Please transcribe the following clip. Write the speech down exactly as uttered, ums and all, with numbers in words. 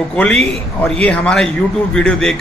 कोली और ये हमारा यूट्यूब वीडियो देख।